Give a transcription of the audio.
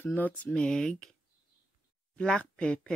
Nutmeg, black pepper.